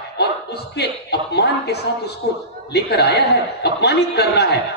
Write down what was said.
और उसके अपमान के साथ उसको लेकर आया है, अपमानित कर रहा है।